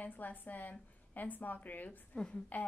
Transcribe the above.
Lesson and small groups.